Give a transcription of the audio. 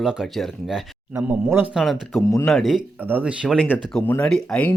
காட்சியாக இருக்குங்க. நம்ம மூலஸ்தானத்துக்கு முன்னாடி, அதாவது சிவலிங்கத்துக்கு முன்னாடி.